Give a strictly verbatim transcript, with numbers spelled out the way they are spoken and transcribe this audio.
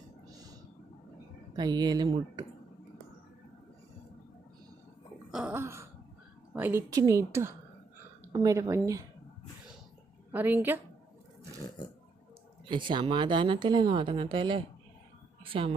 കയ്യേൽ മുട്ടും. ആ, വലിച്ചു നീട്ടുക അമ്മയുടെ പൊന്ന്. അറിയിക്ക സമാധാനത്തിലൊന്നും ഉറങ്ങത്തല്ലേ. സമ.